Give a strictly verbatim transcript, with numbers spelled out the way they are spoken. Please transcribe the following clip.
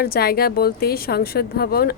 জায়গা বলতেই সংসদ ভবন।